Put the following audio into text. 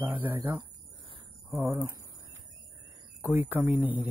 आ जाएगा और कोई कमी नहीं।